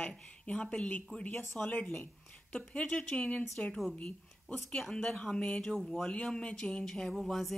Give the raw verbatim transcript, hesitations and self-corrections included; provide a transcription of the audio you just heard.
यहाँ पे लिक्विड या सॉलिड लें, तो फिर जो change in state होगी, उसके अंदर हमें जो वॉल्यूम में चेंज है वो वाज़ेह।